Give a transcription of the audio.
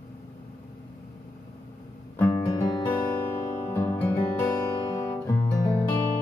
(no speech)